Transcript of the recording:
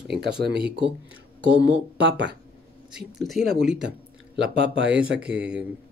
En caso de México, como papa. Sí, sí, la bolita. La papa esa que